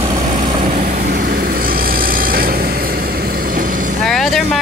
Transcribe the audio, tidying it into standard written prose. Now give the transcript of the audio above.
Our other